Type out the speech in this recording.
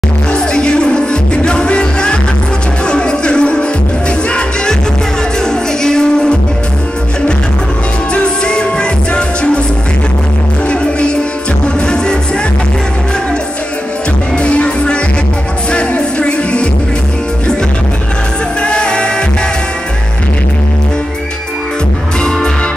Close to you, you don't realize what you put me through. The things I do, can I do for you? And I don't mean to seem presumptuous. Baby, when you look at me, don't hesitate if you're nothing to see. Don't be afraid, I'm setting you free. It's not philosophy.